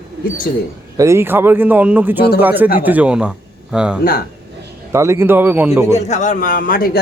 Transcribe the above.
কিচ্ছু নেই। এই খাবার কিন্তু অন্য কিছু গত বছর খাবার। গাছে দিতে যাও না। হ্যাঁ, না, তাহলে কিন্তু হবে গন্ডগোল। কেমিক্যাল খাবার মাটির।